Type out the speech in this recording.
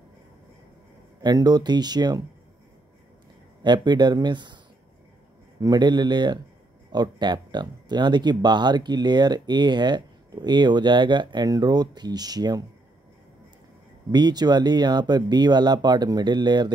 Endothecium, epidermis, middle layer और tapetum. तो यहाँ देखिए बाहर की लेयर ए है तो ए हो जाएगा एंडोथीशियम, बीच वाली यहाँ पर बी वाला part middle layer.